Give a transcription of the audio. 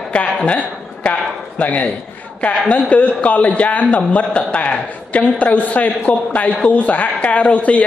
កៈណា កៈហ្នឹងហើយ កៈហ្នឹងគឺកល្យាណមិត្តតា ចឹងត្រូវសេពគប់ដៃគូសហការរកស៊ី។